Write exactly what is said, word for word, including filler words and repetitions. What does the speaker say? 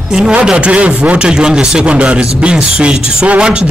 In order to have voltage on the secondary, it's being switched. So what